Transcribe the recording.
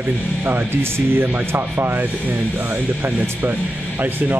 In DC and my top 5 in independents, but I just didn't know.